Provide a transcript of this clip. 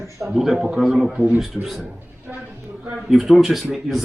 Буде показано повністю все. І в тому числі і